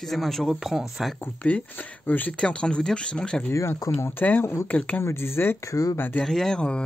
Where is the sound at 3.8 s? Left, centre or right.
Left.